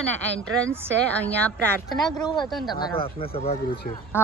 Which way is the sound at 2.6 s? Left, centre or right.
Centre.